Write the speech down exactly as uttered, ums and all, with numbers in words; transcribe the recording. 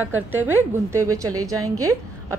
करते हुए गूंथते हुए चले जाएंगे। अब।